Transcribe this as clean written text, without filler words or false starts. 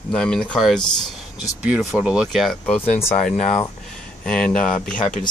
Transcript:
I mean, the car is just beautiful to look at, both inside and out, and be happy to